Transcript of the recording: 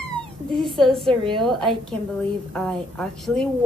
This is so surreal. I can't believe I actually